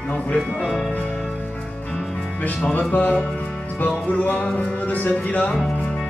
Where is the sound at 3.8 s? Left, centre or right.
Left.